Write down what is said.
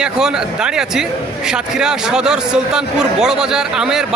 এখন দাঁড়িয়ে আছি সাতক্ষীরা সদর সুলতানপুর বড়বাজার আমের।